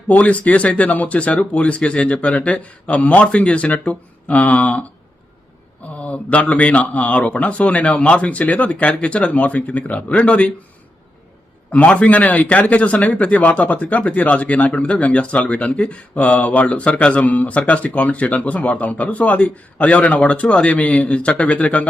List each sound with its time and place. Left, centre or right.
0.1 s speech: left
6.0 s speech: left
11.7 s speech: left